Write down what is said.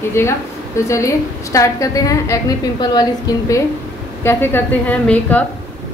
कीजिएगा। तो चलिए स्टार्ट करते हैं एक्ने पिंपल वाली स्किन पे कैसे करते हैं मेकअप।